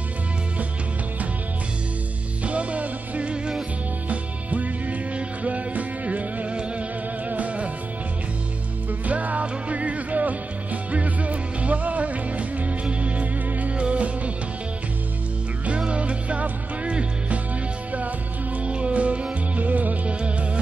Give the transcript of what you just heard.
So many tears we cry, but now the reason why. A little time we reached out to one another.